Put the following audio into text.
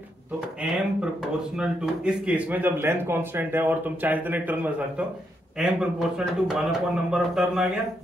तो m proportional to, इस case में जब लेंथ कांस्टेंट है और तुम चाहे जितने टर्न बना सकते हो, m proportional to 1 upon number of turn आ गया।